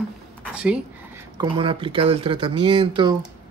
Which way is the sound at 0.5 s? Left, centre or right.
Centre.